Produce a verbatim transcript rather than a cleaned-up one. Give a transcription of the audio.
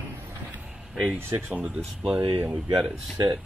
eighty-six on the display, and we've got it set.